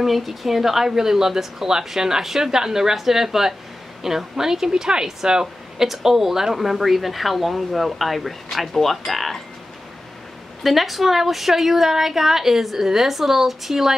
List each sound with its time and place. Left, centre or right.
0.0 s a woman's voice: centre
10.6 s speech: centre